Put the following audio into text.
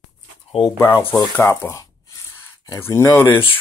Whole barrel full of copper. And if you notice,